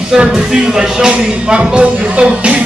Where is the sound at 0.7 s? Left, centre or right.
Centre.